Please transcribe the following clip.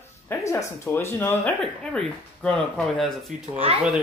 Daddy's got some toys. You know, every grown-up probably has a few toys.